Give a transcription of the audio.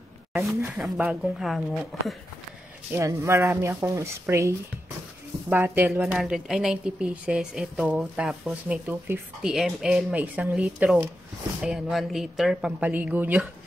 Ang bagong hango. Yan, marami akong spray bottle, 100, ay 90 pieces. Ito, tapos may 250 ml, may isang litro. Ayan, 1 liter, pampaligo nyo.